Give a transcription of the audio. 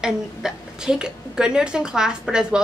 And take good notes in class, but as well